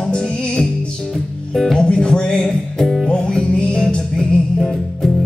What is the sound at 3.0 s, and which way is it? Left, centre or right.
Music, left.